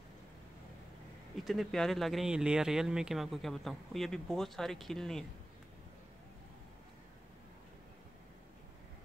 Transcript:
इतने प्यारे लग रहे हैं ये लेयर रियल में कि मैं आपको क्या बताऊँ। और ये भी बहुत सारे खिलने हैं।